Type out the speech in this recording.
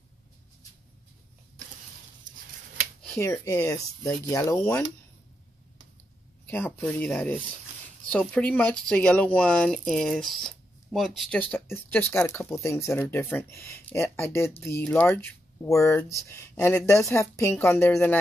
Here is the yellow one. Look how pretty that is. So pretty much the yellow one is, well, it's just got a couple things that are different. I did the large words, and it does have pink on there. Then